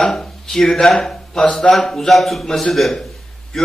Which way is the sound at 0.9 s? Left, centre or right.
Centre.